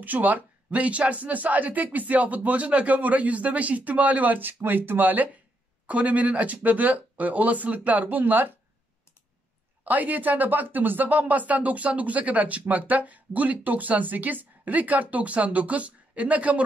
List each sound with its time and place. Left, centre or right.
0.0 s speech: right
9.8 s speech: right